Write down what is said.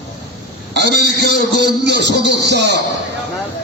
আমেরিকার গোয়েন্দা সংস্থা।